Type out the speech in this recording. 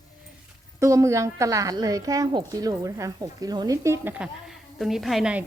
ตัวเมืองตลาดเลยแค่ 6 กิโลนะคะ 6 กิโลนิดๆนะคะ ตรงนี้ภายใน